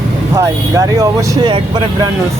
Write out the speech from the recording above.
ভাই গাড়ি অবশ্যই একবারে ব্র্যান্ড নিউ।